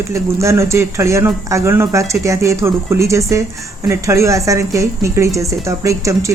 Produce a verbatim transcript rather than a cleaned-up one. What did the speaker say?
એટલે ગુંદાનો જે ઠળિયાનો આગળનો ભાગ છે ત્યાંથી એ થોડું ખુલી જશે અને ઠળિયો આસાનીથી નીકળી જશે. તો આપણે એક ચમચી.